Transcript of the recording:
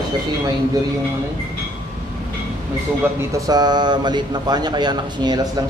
Kasi may injury yung ano, may sugat dito sa maliit na paa niya kaya nakatsinelas lang.